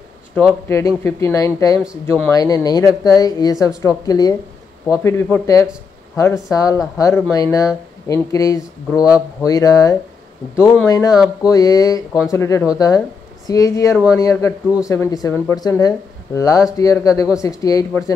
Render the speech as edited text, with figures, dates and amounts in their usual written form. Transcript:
Stock trading 59 times, जो मायने नहीं रखता है ये सब स्टॉक के लिए। Profit before tax हर साल हर महीना increase grow up हो ही रहा है। 2 महीना आपको ये कंसोलिडेट होता है। CAGR 1 year का 277% है। लास्ट ईयर का देखो 68%